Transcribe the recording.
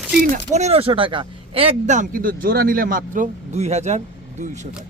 1500 টাকা একদম, কিন্তু জোড়া নিলে মাত্র 2200 টাকা।